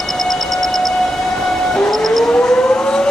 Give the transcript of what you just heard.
(no speech)